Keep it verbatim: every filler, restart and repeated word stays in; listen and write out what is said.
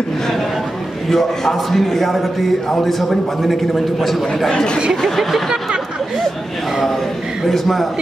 यो आश्विन एघार गते आउँदैछ पनि भन्दिनँ, किनभने त्यो पछि भन्ने टाइम छ। र यसमा।